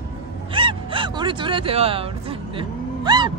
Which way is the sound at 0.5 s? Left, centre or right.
Centre.